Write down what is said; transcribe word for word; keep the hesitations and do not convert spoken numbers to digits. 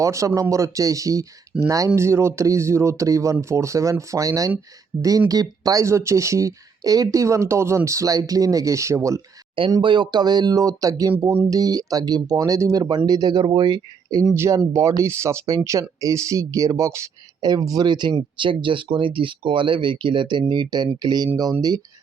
WhatsApp number వచ్చేసి nine zero three zero three one four seven five nine. దీనికి price వచ్చేసి eighty one thousand slightly negotiable. ఎనభై ఒక్క వేల్లో తగ్గింపు ఉంది. తగ్గింపు అనేది మీరు బండి దగ్గర పోయి engine, body, suspension, A C, gear box everything check చేసుకొని తీసుకోవాలి. వెహికల్ అయితే నీట్ అండ్ క్లీన్గా ఉంది.